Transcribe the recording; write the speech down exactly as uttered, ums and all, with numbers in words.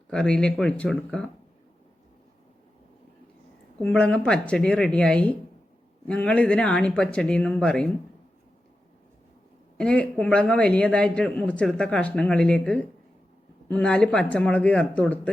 കറിയിലേക്ക് ഒഴിച്ചു കൊടുക്കുക. കുമ്പളങ്ങ പച്ചടി റെഡിയായി. ഞങ്ങളിതിന് ആണിപ്പച്ചടി എന്നും പറയും. ഇനി കുമ്പളങ്ങ വലിയതായിട്ട് മുറിച്ചെടുത്ത കഷ്ണങ്ങളിലേക്ക് മൂന്നാല് പച്ചമുളക് ചേർത്ത് കൊടുത്ത്.